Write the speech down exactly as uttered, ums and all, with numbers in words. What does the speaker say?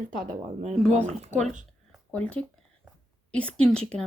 Ульта давали, мене Був кольт. Кольтик. І скінчики.